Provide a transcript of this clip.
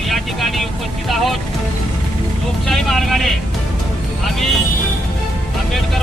या ठिकाणी उपस्थित आहोत. लोकशाही मार्गाने आम्ही आंबेडकर.